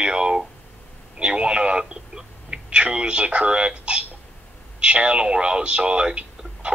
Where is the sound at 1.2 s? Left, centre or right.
Right.